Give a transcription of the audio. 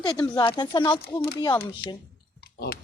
Dedim zaten sen alt kumu diye almışsın.